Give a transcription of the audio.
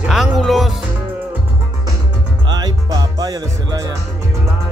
Ángulos. Ay, papaya de Celaya.